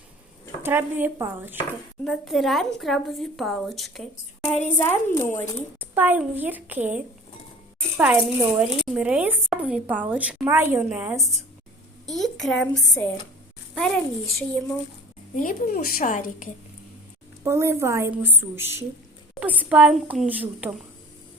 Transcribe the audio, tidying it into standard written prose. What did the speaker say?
Крабові палички. Натираємо крабові палички. Нарізаємо норі, сипаємо огірки, сипаємо норі, рис, крабові палички, майонез і крем-сир. Перемішуємо, ліпимо шарики, поливаємо суші, посипаємо кунжутом.